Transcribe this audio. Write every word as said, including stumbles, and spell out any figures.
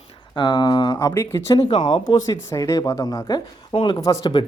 ஆஹ் அப்படியே கிச்சனுக்கு ஆப்போசிட் சைடே பார்த்தோம்னாக்க உங்களுக்கு ஃபஸ்ட்டு பெட்.